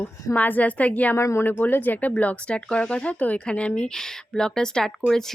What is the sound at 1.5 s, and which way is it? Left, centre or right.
Speech, left.